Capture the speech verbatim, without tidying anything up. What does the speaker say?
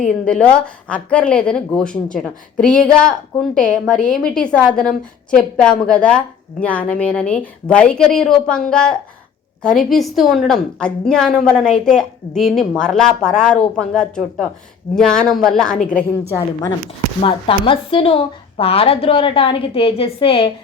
ఇందులో అక్కర్లేదని ఘోషించడం. క్రియగా కుంటే మరి ఏమిటి సాధనం? చెప్పాము కదా, జ్ఞానమేనని. వైఖరి రూపంగా కనిపిస్తూ ఉండడం అజ్ఞానం వలనైతే దీన్ని మరలా పరారూపంగా చూడటం జ్ఞానం వల్ల అని గ్రహించాలి మనం. మ తమస్సును పారద్రోలటానికి తేజస్సే.